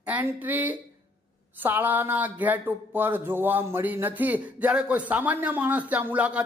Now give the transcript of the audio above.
Entry શાળાના gate ઉપર જોવા મળી નથી. જ્યારે કોઈ સામાન્ય માણસ ત્યાં મુલાકાત